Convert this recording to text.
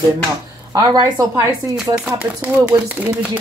Bit more. All right, so Pisces, let's hop into it. What is the energy